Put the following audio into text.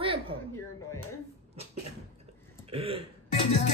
Grandpa. You're annoying.